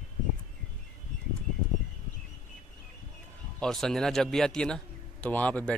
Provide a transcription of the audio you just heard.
और संजना जब भी आती है ना तो वहाँ पे बैठ।